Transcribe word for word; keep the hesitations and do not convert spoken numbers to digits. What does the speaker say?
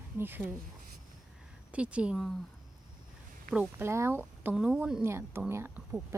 นี่คือ ที่จริง ปลูกไปแล้วตรงนู้นเนี่ย ตรงเนี้ยปลูกไป